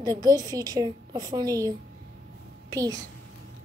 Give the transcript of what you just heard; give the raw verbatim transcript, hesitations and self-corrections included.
The good future in front of you. Peace.